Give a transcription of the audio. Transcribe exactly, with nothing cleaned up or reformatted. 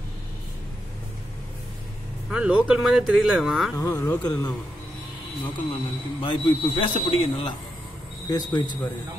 ஆ, local மாதிரி தெரியல அவன். ஆ, லோக்கல் இல்லாம லோக்கல் நல்லா இருக்கு. இப்போ இப்போ பேச பிடிங்க நல்லா. ஃபேஸ் போயிடுச்சு பாருங்க.